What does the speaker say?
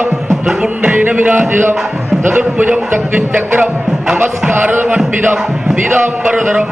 திரிபுண்டேன விராஜிதம் சதுர்புஜம் சக்கு சக்கரம் நமஸ்காரமன்பிதம் பீதாம்பரதரம்.